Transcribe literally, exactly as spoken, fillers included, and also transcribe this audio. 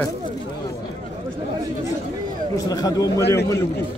فلوس راه خدوهم ليهم من الأول.